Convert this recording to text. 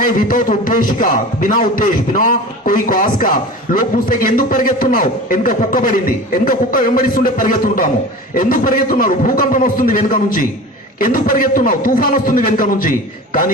Without उद्देश्य का, बिना उद्देश्य, बिना कोई कॉज का। लोग पूछते कि ఎందుకు పరిగెత్తున్నావు? వెనుక కుక్క పడింది, వెనుక కుక్క వెంబడిస్తుంటే పరిగెత్తుంటాము. ఎందుకు పరిగెత్తున్నారు? భూకంపం వస్తుంది వెనుక నుంచి. ఎందుకు పరిగెత్తున్నావు? తుఫాన్ వస్తుంది వెనుక నుంచి. కానీ